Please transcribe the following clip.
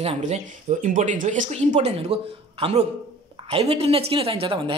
हाम्रो चाहिँ यो इम्पोर्टेन्स हो। यसको इम्पोर्टेन्स भनेको हाम्रो हाइवे ड्रेनेज किन चाहिन्छ त भन्दाखेरि।